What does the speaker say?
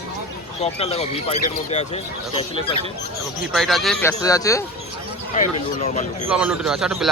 Cocktail দেখো, V পাইটের মধ্যে আছে, ক্যাশলেস আছে। ভি পাইট আছে, প্যাসেজ আছে। আর নর্মাল লুটিনো। নর্মাল লুটিনো আছে, একটা।